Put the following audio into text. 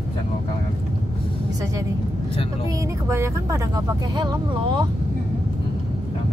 Can lokal kali. Bisa jadi. Tapi ini kebanyakan pada nggak pakai helm loh.